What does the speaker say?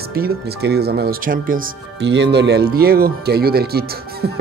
Despido, mis queridos amados champions, pidiéndole al Diego que ayude al Quito.